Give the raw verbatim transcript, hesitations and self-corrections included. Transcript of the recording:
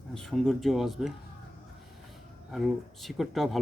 সৌন্দর্য আসবে, আরও শিকড়টাও ভালো।